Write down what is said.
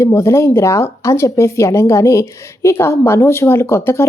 మొదలైందిరా అని చెప్పేసి అనగానే ఇక మనోజ్ వాళ్ళు కొత్త కారు.